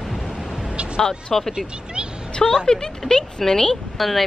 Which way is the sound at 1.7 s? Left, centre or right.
Right.